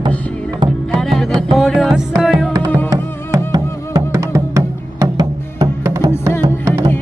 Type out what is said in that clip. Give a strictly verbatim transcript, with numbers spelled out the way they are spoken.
날아가 버렸어요.